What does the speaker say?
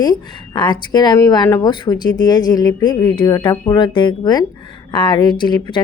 আজকের আমি বানাবো সুজি দিয়ে জিলিপি। ভিডিওটা পুরো দেখবেন। আর এই জিলিপিটা।